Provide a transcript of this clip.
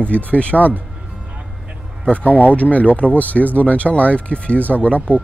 Vidro fechado, para ficar um áudio melhor para vocês durante a live que fiz agora há pouco.